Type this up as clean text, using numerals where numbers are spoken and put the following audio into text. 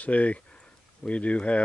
See, we do have.